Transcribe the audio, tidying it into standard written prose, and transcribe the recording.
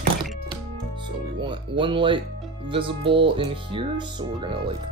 So we want one light visible in here, so we're gonna like